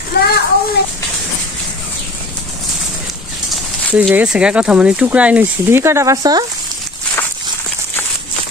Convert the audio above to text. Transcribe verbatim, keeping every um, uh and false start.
তুই যে গেছে গা কথা মানে টুকরাই নিছি। দেখি কয়টা পারছ?